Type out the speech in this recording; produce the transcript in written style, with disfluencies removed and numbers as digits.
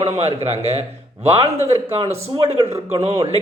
கவனமா இருக்கிறாங்க. வாழ்ந்ததற்கான சுவடுகள் இருக்கணும்.